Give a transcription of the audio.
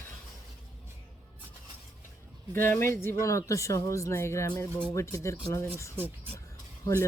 গ্রামের জীবন অত সহজ নয়। গ্রামের বউ বেটিদের কোনোদিন সুখ হলে।